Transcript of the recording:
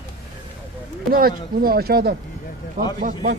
Bunu aç, bunu aşağıdan. Bak bak bak.